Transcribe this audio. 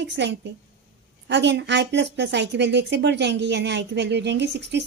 Next line पे again I plus plus, आई की value एक से बढ़ जाएंगी, यानी आई की वैल्यू हो जाएंगी 60।